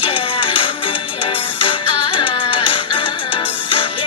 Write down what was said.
Yeah.